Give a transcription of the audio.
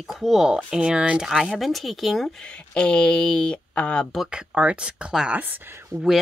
Cool. And I have been taking a book arts class with